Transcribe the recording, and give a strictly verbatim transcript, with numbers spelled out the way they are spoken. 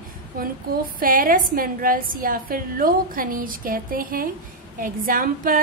उनको ferrous minerals या फिर लोह खनिज कहते हैं। एग्जाम्पल।